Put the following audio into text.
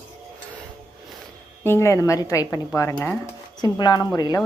நீங்களும் இந்த மாதிரி ட்ரை பண்ணி பாருங்கள். சிம்பிளான முறையில்.